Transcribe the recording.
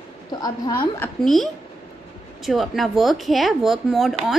तो अब हम अपनी जो अपना वर्क है, work mode on.